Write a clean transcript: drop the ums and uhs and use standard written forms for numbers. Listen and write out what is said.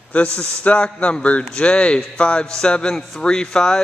This is stock number J5735.